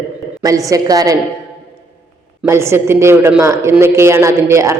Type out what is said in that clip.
മത്സ്യക്കാരൻ, മത്സ്യത്തിന്റെ ഉടമ എന്നൊക്കെയാണ് അതിന്റെ.